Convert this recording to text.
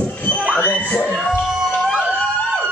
I'm gonna swing.